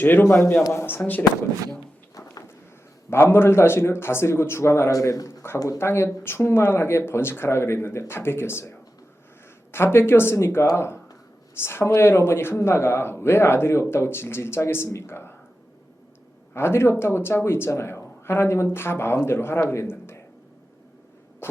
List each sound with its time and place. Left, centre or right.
0.0 s speech: left
3.1 s speech: left
9.7 s speech: left
16.6 s speech: left
21.4 s a sound: left